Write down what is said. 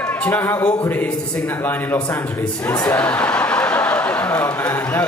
Do you know how awkward it is to sing that line in Los Angeles? It's, oh man, that